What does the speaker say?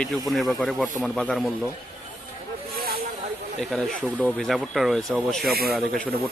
এটির উপর নির্ভর করে বর্তমান বাজার মূল্য। এখানে শুকনো ভেজা ভুট্টা রয়েছে, অবশ্যই আপনারা দেখে শুনে।